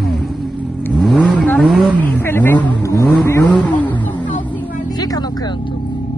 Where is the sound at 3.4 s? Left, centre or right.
Centre.